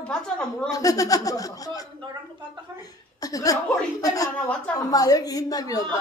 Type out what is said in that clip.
봤잖아, 몰랐는데. 노란 거 봤다 하네. 그래, 오늘 흰나비 하나 왔잖아. 엄마 여기 흰나비 온다.